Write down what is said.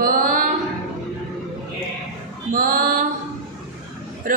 મ.